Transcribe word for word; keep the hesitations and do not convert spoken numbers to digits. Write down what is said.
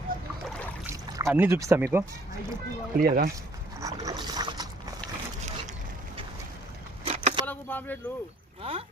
అన్నీ చూపిస్తా మీకు క్లియర్గా. పాంప్లెట్లు.